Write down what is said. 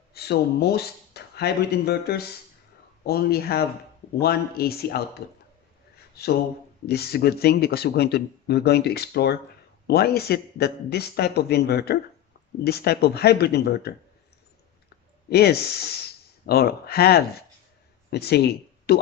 So most hybrid inverters only have one AC output. So this is a good thing because we're going to explore why is it that this type of inverter, this type of hybrid inverter is or have, let's say, two